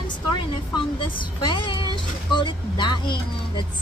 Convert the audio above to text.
Store and I found this fish. We call it daing. That's